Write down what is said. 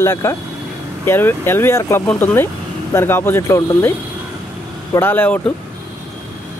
వెళ్ళాక LVR club ఉంటుంది, దానికి ఆపోజిట్లో ఉంటుంది వడా లేఅవుట్.